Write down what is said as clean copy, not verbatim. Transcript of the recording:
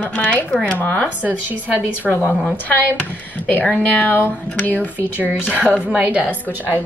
My grandma, so she's had these for a long, long time. They are now new features of my desk, which I